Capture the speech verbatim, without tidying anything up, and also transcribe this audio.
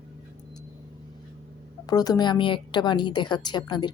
প্রথমে আমি একটা বানিয়ে দেখাচ্ছি আপনাদের।